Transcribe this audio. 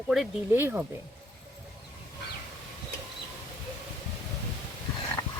করে দিলেই হবে।